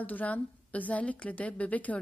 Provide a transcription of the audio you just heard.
Duran özellikle de bebek.